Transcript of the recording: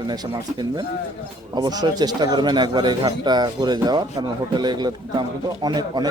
এসে মাছ কিনবেন। অবশ্যই চেষ্টা করবেন একবার এই ঘাটটা ঘুরে যাওয়ার, কারণ হোটেলে এগুলোর দাম কিন্তু অনেক অনেক।